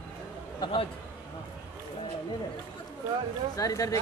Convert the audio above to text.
Manoj sir इधर।